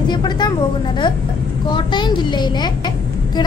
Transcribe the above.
പരിചയപ്പെടുത്താൻ പോകുന്നത് കോട്ടയം ജില്ലയിലെ.